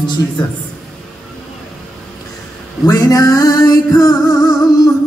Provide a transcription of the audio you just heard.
Jesus. When I come.